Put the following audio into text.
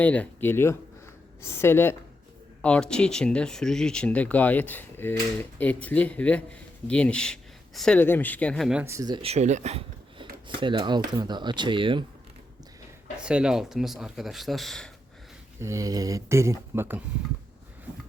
Ile geliyor. Sele artçı içinde, sürücü içinde gayet etli ve geniş. Sele demişken hemen size şöyle sele altını da açayım. Sele altımız arkadaşlar derin, bakın.